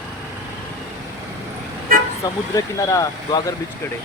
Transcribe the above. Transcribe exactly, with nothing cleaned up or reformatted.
समुद्र किनारा गुहागर बीचकडे.